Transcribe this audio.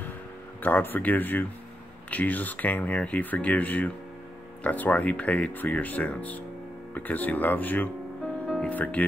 God forgives you. Jesus came here. He forgives you. That's why he paid for your sins. Because he loves you. He forgives.